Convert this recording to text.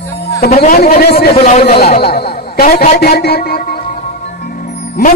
तो भगवान गणेश के बुलावल जाला काहे खातिर? मन।